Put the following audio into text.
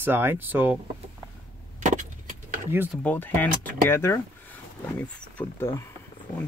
Side. So use the both hands together. Let me put the phone.